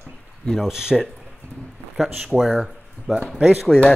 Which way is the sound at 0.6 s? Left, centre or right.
Centre.